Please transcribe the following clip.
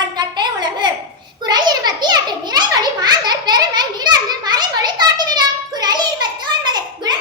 கட்டை உலகு. குறள் 28. நிறைமொழி மாந்தர் பெருமை நிடர்ந்து மறைமொழி காட்டிவிடும். குறள் 29. குணம்.